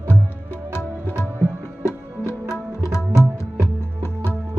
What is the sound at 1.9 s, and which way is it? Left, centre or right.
Music, left.